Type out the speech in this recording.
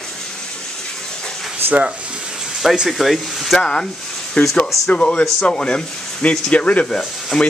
So basically, Dan, who's still got all this salt on him, needs to get rid of it. And we